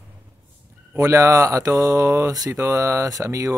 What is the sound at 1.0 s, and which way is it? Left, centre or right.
Speech, right.